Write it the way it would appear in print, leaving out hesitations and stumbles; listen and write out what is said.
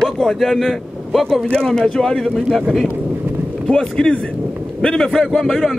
Wako wajane, wako vijana wameachiwa ardhi miaka hiyo, tuwasikilize. Mimi nimefurahi kwamba yule.